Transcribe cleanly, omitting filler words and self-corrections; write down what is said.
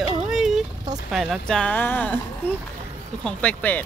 โอ้ยไปแล้วจ้า ดูของแปลกๆ